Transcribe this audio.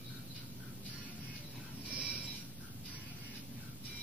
(no speech)